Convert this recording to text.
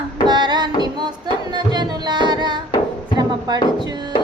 భారాన్ని మోస్తున్న జనులారా, శ్రమపడుచు.